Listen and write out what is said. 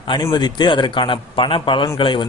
அனுமதித்து அதற்கான பண பலன்களை